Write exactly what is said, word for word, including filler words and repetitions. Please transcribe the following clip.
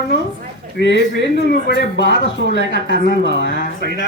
రేపేందు నువ్వు పడే బాధ చూడలేక అట్ట అన్నాను బావా. అయినా.